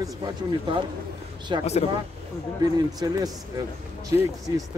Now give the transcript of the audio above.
Se face unitar și acum, bineînțeles, ce există.